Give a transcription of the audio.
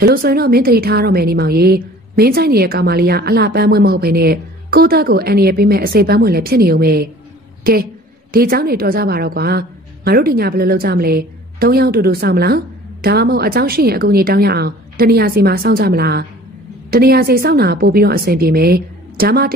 ဒီလိုဆိုရင်တော့မင်းတတိထားတော့မယ်နေမောင်ကြီး။မင်းချိုက်နေတဲ့ကောင်မလေးကအလှပန်းပွင့်မဟုတ်ဘဲနဲ့ကိုယ့်သက်ကိုအန်ရပေးမဲ့အစိပ်ပန်းပွင့်လည်းဖြစ်နေအောင်ပဲ။ကဲဒီเจ้าတွေတော်ကြပါတော့ကွာ။ငါတို့ဒီညဘယ်လိုလုပ်ကြမလဲ။သုံးယောက်တူတူစောင့်မလား။ဒါမှမဟုတ်အเจ้าရှိရင်အကူအညီတောင်းရအောင်တနေရာစီမှာစောင့်ကြမလား။တနေရာစီစောင့်တာပို့ပြီးတော့အဆင်ပြေမယ်။ဒါမှ